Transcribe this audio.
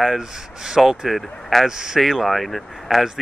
As salted, as saline as the